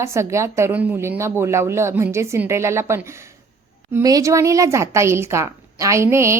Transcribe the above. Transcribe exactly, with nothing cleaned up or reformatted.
सगळ्या तरुण मुलींना बोलावलं, म्हणजे सिंड्रेलाला पण. मेजवानीला जाता येईल का? आईने.